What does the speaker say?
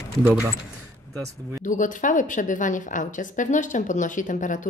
Dobra. Teraz spróbuję. Długotrwałe przebywanie w aucie z pewnością podnosi temperaturę.